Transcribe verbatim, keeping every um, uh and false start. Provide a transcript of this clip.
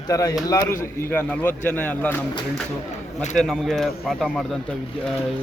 ಈ ಥರ ಎಲ್ಲರೂ ಈಗ ನಲ್ವತ್ತು ಜನ ಎಲ್ಲ ನಮ್ಮ ಫ್ರೆಂಡ್ಸು ಮತ್ತು ನಮಗೆ ಪಾಠ ಮಾಡಿದಂಥ ವಿದ್ಯಾ.